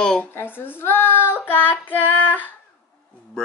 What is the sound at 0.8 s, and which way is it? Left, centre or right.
Child singing, left.